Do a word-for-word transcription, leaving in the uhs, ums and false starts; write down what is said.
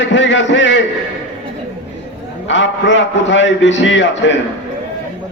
রেখে গেছে, আপনারা কোথায় বেশি আছেন?